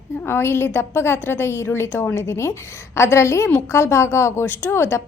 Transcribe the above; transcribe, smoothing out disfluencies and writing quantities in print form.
ಇಲ್ಲಿ ದಪ್ಪ ಗಾತ್ರದ ಈರುಳ್ಳಿ ತೊಗೊಂಡಿದ್ದೀನಿ. ಅದರಲ್ಲಿ ಮುಕ್ಕಾಲು ಭಾಗ ಆಗುವಷ್ಟು ದಪ್ಪ.